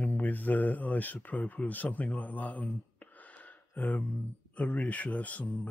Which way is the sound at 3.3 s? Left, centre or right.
Left.